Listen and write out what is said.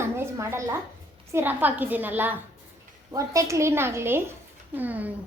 Non veg ಮಾಡಲ್ಲ, syrup ಹಾಕಿದ್ದೀನಲ್ಲ, ಹೊಟ್ಟೆ clean ಆಗಲಿ.